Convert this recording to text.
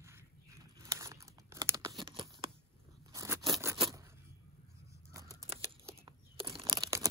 (no speech)